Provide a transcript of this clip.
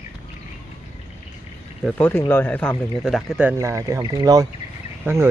Rồi phố Thiên Lôi Hải Phòng thì người ta đặt cái tên là cây hồng Thiên Lôi. Có người.